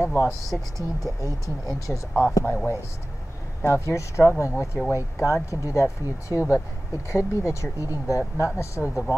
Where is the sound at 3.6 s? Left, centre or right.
Left.